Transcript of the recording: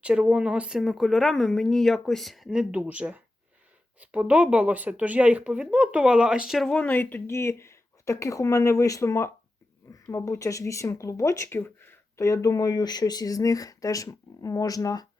Червоного з цими кольорами мені якось не дуже сподобалося. Тож я їх повідмотувала, а з червоної тоді таких у мене вийшло, мабуть, аж 8 клубочків, то я думаю, щось із них теж можна.